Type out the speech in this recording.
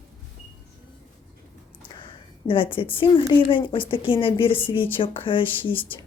27 гривень. Ось такий набір свічок 6.